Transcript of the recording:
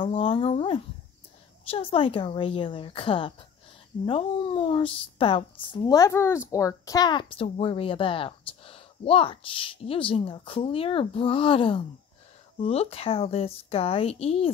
Along a rim, just like a regular cup. No more spouts, levers, or caps to worry about. Watch, using a clear bottom. Look how this guy